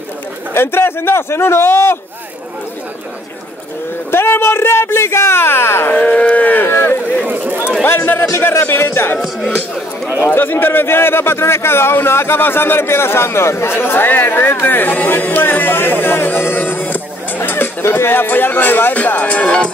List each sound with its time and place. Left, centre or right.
0.6 s a man's voice: left
4.1 s speech: left
5.9 s speech: left
6.2 s livestock: left
6.7 s a sound: left
7.2 s a sound: right
8.4 s a man's voice: left
9.2 s speech: centre
10.0 s a man's voice: left
10.3 s a man's voice: left